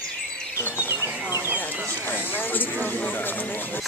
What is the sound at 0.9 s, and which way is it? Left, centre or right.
Chicken, right.